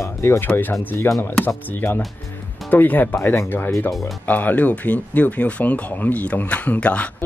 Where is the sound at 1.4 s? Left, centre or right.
Left.